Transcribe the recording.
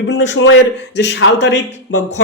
বিভিন্ন সময়ের যে সাল তারিখ বা।